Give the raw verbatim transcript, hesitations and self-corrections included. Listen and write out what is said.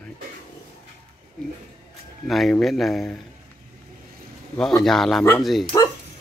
Này không biết là vợ ở nhà làm món gì.